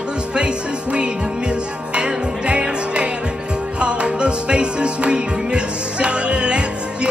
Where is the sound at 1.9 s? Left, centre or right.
Right.